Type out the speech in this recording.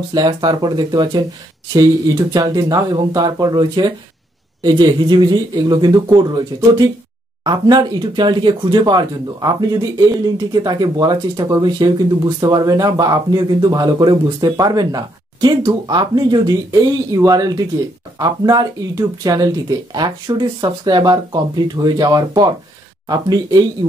Slash, তারপরে দেখতে পাচ্ছেন সেই ইউটিউব চ্যানেলটির নাম এবং তারপর রয়েছে এই যে হিজিবিজি, এগুলো কিন্তু কোড রয়েছে। তো ঠিক আপনার ইউটিউব চ্যানেলটিকে খুঁজে পাওয়ার জন্য আপনি যদি এই লিঙ্কটিকে তাকে বলার চেষ্টা করবেন, সেও কিন্তু বুঝতে পারবে না বা আপনিও কিন্তু ভালো করে বুঝতে পারবেন না। কিন্তু আপনি যদি এই ইউআরএলটিকে আপনার ইউটিউব চ্যানেলটিতে 100টি সাবস্ক্রাইবার কমপ্লিট হয়ে যাওয়ার পর আপনি এই